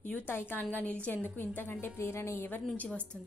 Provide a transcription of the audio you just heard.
Youth ఐకాన్గా నిలిచేందుకు ఇంతకంటే ప్రేరణ ఎవరి నుంచి వస్తుంది?